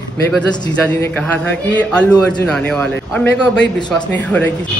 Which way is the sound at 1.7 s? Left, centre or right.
Centre.